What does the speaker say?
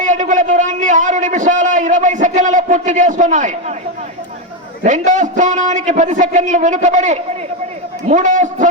అడుగుల దూరాన్ని 6 నిమిషాల 20 సెకండ్లలో పూర్తి చేసుకున్నాయి. రెండో స్థానానికి 10 సెకండ్లు వెనుకబడి మూడో.